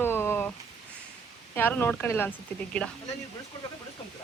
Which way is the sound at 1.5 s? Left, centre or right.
Centre.